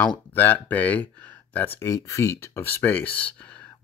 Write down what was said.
Out that bay, that's 8 feet of space.